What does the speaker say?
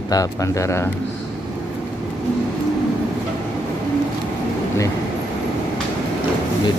Bandara. Nih, ini.